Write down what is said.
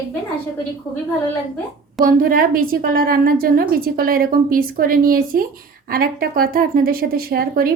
দেখবেন, আশা করি খুবই ভালো লাগবে। বন্ধুরা, বিচি কলা রান্নার জন্য বিচি কলা এরকম পিস করে নিয়েছি। আর একটা কথা আপনাদের সাথে শেয়ার করি।